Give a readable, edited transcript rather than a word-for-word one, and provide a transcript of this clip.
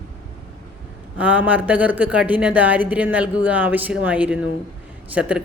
ആ മർദ്ദകർക്ക് കഠിന ദാരിദ്ര്യം നൽകുക ആവശ്യമായിരുന്നു.